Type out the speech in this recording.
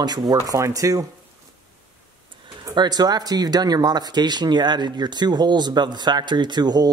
Punch would work fine too. Alright, so after you've done your modification, you added your two holes above the factory two holes.